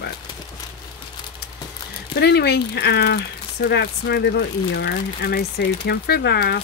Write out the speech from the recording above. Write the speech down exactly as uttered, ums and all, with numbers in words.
But, but anyway, uh, so that's my little Eeyore, and I saved him for last.